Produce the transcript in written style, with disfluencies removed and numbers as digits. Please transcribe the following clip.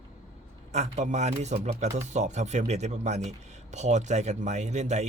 อ่ะ ประมาณนี้สำหรับการทดสอบทำ frame rate ได้ประมาณนี้ พอใจกันไหมเล่นได